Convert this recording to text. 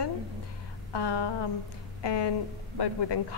But within